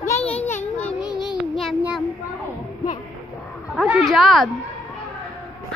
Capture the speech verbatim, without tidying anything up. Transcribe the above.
Yeah, yeah, yeah, yeah, yeah, yeah, yum, yum. Oh, good job.